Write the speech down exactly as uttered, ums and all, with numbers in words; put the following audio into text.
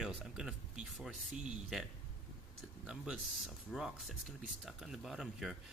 I'm gonna be foresee that the numbers of rocks that's gonna be stuck on the bottom here.